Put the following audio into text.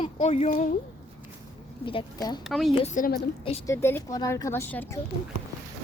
Ayağım. Bir dakika. Ama iyi. Gösteremedim. İşte delik var arkadaşlar. Gördün mü?